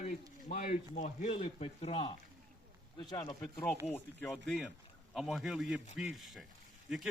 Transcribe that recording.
Мають могили Петра. Звичайно, Петро був тільки один, а могил є більше. Які